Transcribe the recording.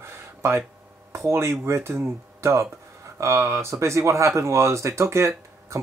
by poorly written dub. So basically what happened was they took it,